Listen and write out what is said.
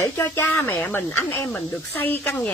Để cho cha mẹ mình, anh em mình được xây căn nhà.